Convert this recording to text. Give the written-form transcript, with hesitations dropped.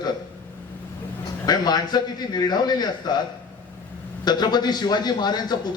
म्हणजे माणसं किती निर्ढावलेली असतात. छत्रपती शिवाजी महाराजांचा पुतळा.